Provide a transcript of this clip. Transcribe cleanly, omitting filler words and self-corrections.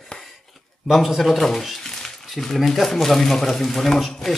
Vamos a hacer la otra bolsa. Simplemente hacemos la misma operación, ponemos